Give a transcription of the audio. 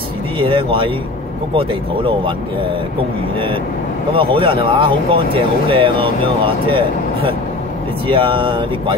時啲嘢咧，我喺谷歌地圖嗰度揾嘅公園咧，咁啊好多人就話啊好乾淨、好靚啊咁樣嚇，即係你知啊啲鬼。